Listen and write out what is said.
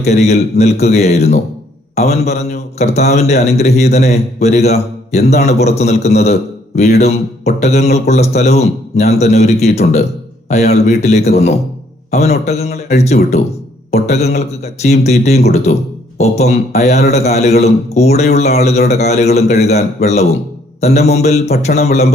കരികിൽ നിൽക്കുകയായിരുന്നു. അവൻ പറഞ്ഞു, കർത്താവിന്റെ അനുഗ്രഹീതനെ, വരിക. എന്താണ് പുറത്തു നിൽക്കുന്നത്? വീടും ഒട്ടകങ്ങൾക്കുള്ള സ്ഥലവും ഞാൻ തന്നെ ഒരുക്കിയിട്ടുണ്ട്. അയാൾ വീട്ടിലേക്ക് വന്നു. അവൻ ഒട്ടകങ്ങളെ അഴിച്ചുവിട്ടു. ഒട്ടകങ്ങൾക്ക് കച്ചിയും തീറ്റയും കൊടുത്തു. ഒപ്പം അയാളുടെ കാലുകളും കൂടെയുള്ള ആളുകളുടെ കാലുകളും കഴുകാൻ വെള്ളവും. തന്റെ മുമ്പിൽ ഭക്ഷണം.